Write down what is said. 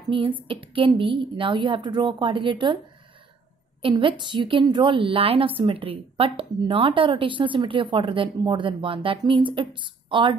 Means it can be, now you have to draw a quadrilateral in which you can draw line of symmetry, but not a rotational symmetry of order than more than one. That means its